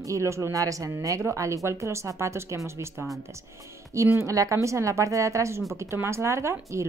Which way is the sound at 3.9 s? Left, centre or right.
Right.